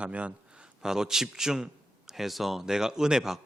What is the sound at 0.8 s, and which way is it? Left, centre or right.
A man's voice, centre.